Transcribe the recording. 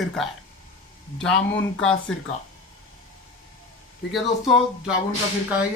सिरका है, जामुन का सिरका। ठीक है दोस्तों, जामुन का सिरका है।